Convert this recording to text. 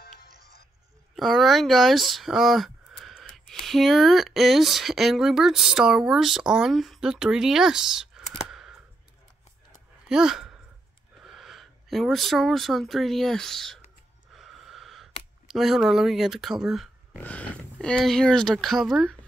Alright guys, here is Angry Birds Star Wars on the 3DS. Yeah. Angry Birds Star Wars on 3DS. Wait, hold on, let me get the cover. And here's the cover.